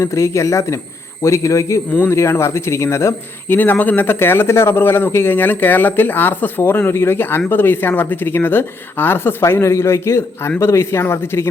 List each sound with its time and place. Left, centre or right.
0.0 s speech: left
3.5 s speech: left